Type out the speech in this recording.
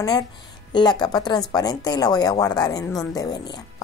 Poner la capa transparente y la voy a guardar en donde venía.